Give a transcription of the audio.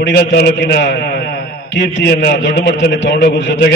ಕುಣಿಗಲ್ ತಾಲೂಕಿನ ಕೀರ್ತಿಯನ್ನ ದೊಡ್ಡ ಮಟ್ಟದಲ್ಲಿ ತಗೊಂಡೋಗೋದ್ರ ಜೊತೆಗೆ.